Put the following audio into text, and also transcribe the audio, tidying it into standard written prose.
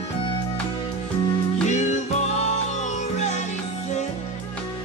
You've already said.